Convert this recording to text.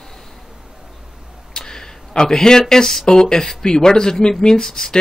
Okay, here SOFP, what does it mean? It means